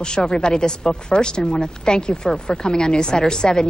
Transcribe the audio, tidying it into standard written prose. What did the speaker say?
We'll show everybody this book first and want to thank you for coming on Newscenter 7.